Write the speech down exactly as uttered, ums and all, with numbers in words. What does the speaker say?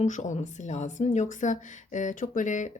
Olması lazım. Yoksa e, çok böyle.